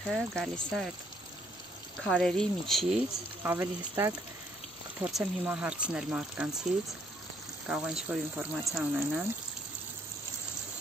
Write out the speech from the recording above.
Գալիս է այդ քարերի միջից, ավելի հստակ կփորձեմ հիմա հարցնել մարդկանցից, կարող է ինչ-որ ինֆորմացիա ունենան։